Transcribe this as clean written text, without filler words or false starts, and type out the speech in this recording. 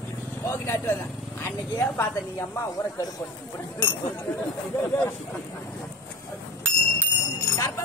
மோகினி ஆட்டு வந்தேன். அன்னைக்கே பார்த்தேன் நீ அம்மா ஊரை கடுப்பு.